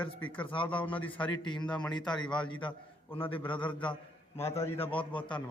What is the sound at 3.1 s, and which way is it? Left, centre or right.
Speech, left.